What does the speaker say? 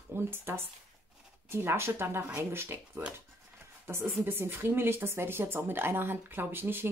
Und dass die Lasche dann da reingesteckt wird. Das ist ein bisschen friemelig, das werde ich jetzt auch mit einer Hand, glaube ich, nicht